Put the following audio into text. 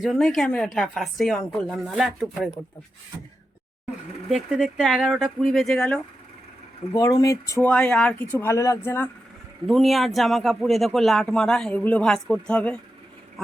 জন্যই ক্যামেরাটা ফার্স্টেই অন করলাম, নাহলে একটু পরে করতাম। দেখতে দেখতে 11টা 20 বেজে গেল। গরমের ছোঁয়ায় আর কিছু ভালো লাগছে না। দুনিয়ার জামা কাপড় এ দেখো লাট মারা, এগুলো ভাঁজ করতে হবে।